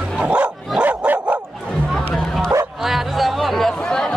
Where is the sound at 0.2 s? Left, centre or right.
Right.